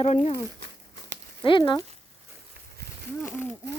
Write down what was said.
Meron nga, oh. Ayun, oh. Ah, oo.